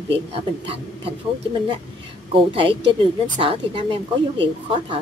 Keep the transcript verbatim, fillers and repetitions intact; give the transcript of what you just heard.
Viện ở Bình Thạnh, thành phố Hồ Chí Minh á. Cụ thể trên đường đến sở thì nam em có dấu hiệu khó thở.